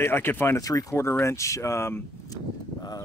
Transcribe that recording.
I could find a 3/4 inch.